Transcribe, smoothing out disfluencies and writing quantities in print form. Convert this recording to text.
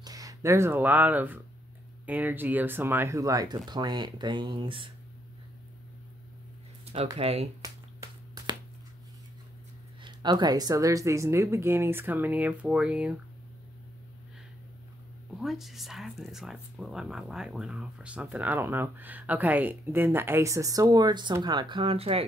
There's a lot of energy of somebody who like to plant things. Okay. Okay, so there's these new beginnings coming in for you. What just happened? It's like, looked like my light went off or something. I don't know. Okay, then the Ace of Swords, some kind of contract.